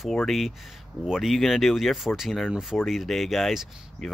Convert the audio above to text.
What are you going to do with your 1440 today, guys? You've